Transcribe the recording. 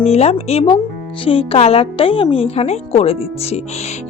নিলাম এবং সেই কালারটাই আমি এখানে করে দিচ্ছি।